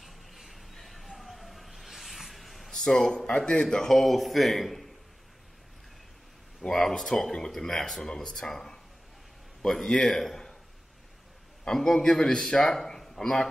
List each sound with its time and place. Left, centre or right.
0.0 s music: centre
1.1 s a sound: centre
2.7 s a man's voice: centre
3.3 s a man's voice: left
3.9 s a man's voice: centre
6.6 s a man's voice: centre
11.6 s a man's voice: centre